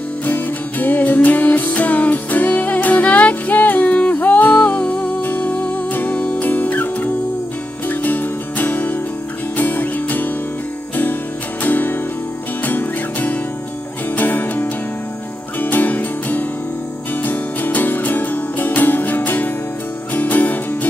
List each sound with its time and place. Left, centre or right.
0.2 s music: left
11.6 s music: left